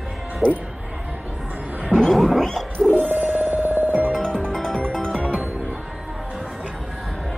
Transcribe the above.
Wait.